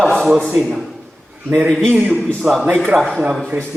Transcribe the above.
Свого сина. Не релігію післав, найкращу навіть християнську.